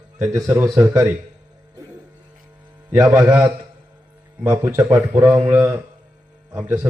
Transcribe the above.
त्यांचे सर्व सहकारी, या भागात बापूच्या पाठपुरावामुळं आमच्या सर्व.